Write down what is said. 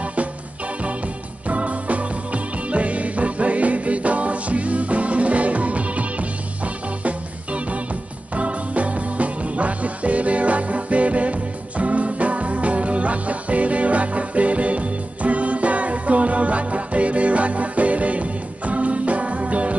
Baby, baby, don't you be late. Rock it, baby, rock it, baby, tonight. Gonna rock it, baby, rock it, baby, tonight. Gonna rock it, baby, rock it, baby, tonight. Gonna